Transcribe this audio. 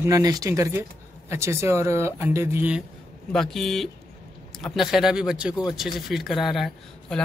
अपना नेस्टिंग करके अच्छे से और अंडे दिए। बाकी अपना खैरा भी बच्चे को अच्छे से फीड करा रहा है। तो।